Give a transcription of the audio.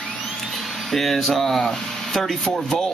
Is 34 volt.